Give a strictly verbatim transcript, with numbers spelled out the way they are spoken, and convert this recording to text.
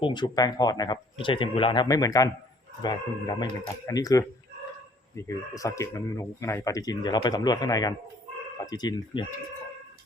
กุ้งชุบแป้งทอดนะครับ ไม่ใช่เทมปุระนะครับ ไม่เหมือนกันแบรนด์กุ้งเทมปุระไม่เหมือนกัน อันนี้คือ นี่คือโอซาเกะน้ำนูข้างในปฏิทินเดี๋ยวเราไปสำรวจข้างในกัน ปฏิทินเนี่ย